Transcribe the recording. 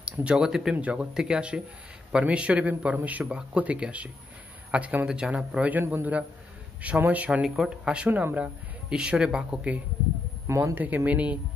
জগতে প্রেম জগৎ থেকে আসে, পরমেশ্বরের প্রেম পরমেশ্বর বাক্য থেকে আসে। আজকে আমাদের জানা প্রয়োজন বন্ধুরা, সময় সন্নিকট। আসুন আমরা ঈশ্বরের বাক্যকে মন থেকে মেনে।